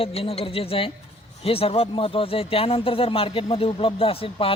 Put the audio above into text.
घेणं गरजेचं आहे, हे सर्वात महत्त्वाचं आहे. त्यानंतर जर मार्केटमध्ये उपलब्ध असेल पाहा.